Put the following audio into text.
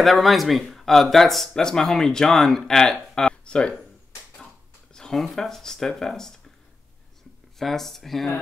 That reminds me, that's my homie John at sorry, Homefast? Steadfast? Fast Hand?